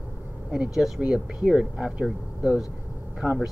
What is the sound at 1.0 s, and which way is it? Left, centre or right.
Speech, centre.